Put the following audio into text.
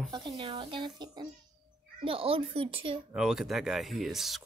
Okay, now we're gonna feed them the old food too. Oh, look at that guy. He is